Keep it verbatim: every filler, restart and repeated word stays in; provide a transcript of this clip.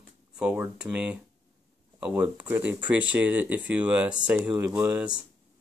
forward to me, I would greatly appreciate it if you uh, say who it was.